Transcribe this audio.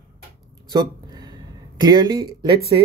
So clearly, let's say